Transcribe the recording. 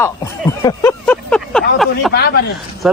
เอาตัวนี้ป้าไปดิ